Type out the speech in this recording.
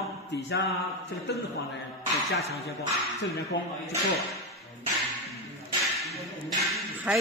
底下这个灯的话呢，再加强一些光，这里面光就够了。还。